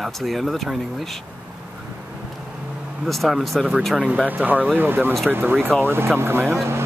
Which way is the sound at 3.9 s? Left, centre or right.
Centre.